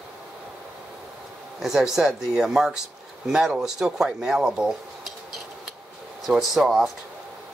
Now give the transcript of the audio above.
As I've said, the Mark's metal is still quite malleable, so it's soft.